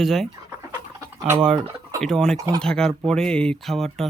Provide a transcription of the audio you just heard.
যায়। আবার এটা অনেকক্ষণ থাকার পরে এই খাবারটা।